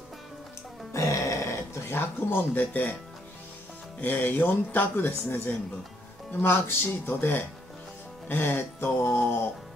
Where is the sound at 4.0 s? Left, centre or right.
Left.